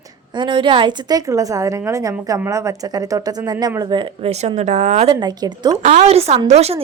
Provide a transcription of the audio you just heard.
അങ്ങനെ ഒരാഴ്ചത്തേക്കുള്ള സാധനങ്ങൾ നമുക്ക് നമ്മളെ പച്ചക്കറി തോട്ടത്തിൽ നിന്ന് തന്നെ നമ്മൾ വിഷമൊന്നും ഇടാതെ ഉണ്ടാക്കിയെടുത്തു. ആ ഒരു സന്തോഷം.